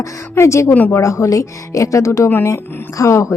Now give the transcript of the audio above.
মানে যে কোনো বড়া হলেই একটা দুটো মানে খাওয়া হয়ে।